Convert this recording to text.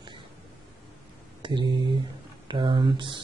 Three terms.